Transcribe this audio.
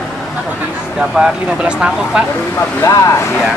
Dapat 15 mangkok, Pak. Baru 15. Iya.